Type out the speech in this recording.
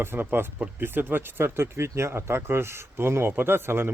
На паспорт після 24 квітня, а також планував податися, але не.